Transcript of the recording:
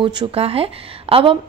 हो चुका है। अब हम